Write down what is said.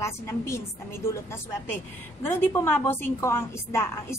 Klase ng beans na may dulot na swerte. Ganon din po mga bossing ko ang isda. Ang